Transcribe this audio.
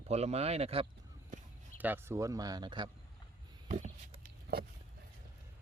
ผลไม้นะครับ จากสวนมานะครับ